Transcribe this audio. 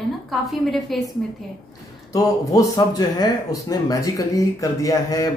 ना, काफी मेरे फेस में थे। तो वो सब जो है उसने मैजिकली कर दिया है।